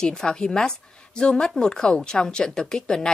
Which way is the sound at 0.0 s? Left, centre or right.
Centre.